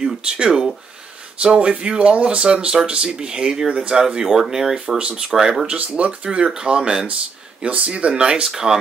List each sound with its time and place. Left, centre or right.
0.2 s speech: right
5.9 s speech: right
8.5 s speech: centre